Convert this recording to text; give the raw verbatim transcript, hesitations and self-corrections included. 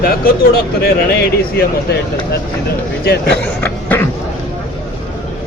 ಕದ್ದು ಓಡೋಗ್ತಾರೆ, ರಣ ಇಡೀ C M ಅಂತ ಹೇಳ್ತಾರೆ ಸರ್ ಸಿದ್ದರಾಮಯ್ಯ ವಿಜಯ್ ಅಂತ.